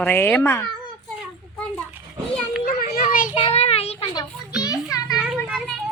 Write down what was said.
കുറേ മാ കണ്ടോ? ഈ രണ്ട് മാങ്ങ വലുതാവാനായി കണ്ടോ?